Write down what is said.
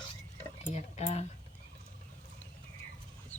এই একটা।